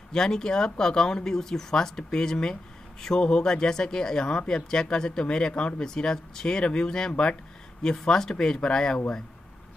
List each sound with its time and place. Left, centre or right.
0.1 s speech: centre